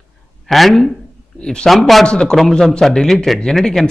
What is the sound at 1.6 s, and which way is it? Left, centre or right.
Speech, centre.